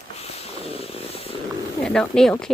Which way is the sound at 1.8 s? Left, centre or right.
Centre.